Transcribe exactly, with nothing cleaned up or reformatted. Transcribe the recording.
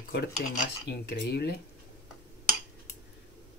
Corte más increíble.